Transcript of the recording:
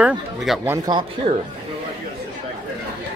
We got one cop here.